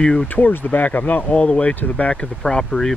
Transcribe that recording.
Towards the back. I'm not all the way to the back of the property,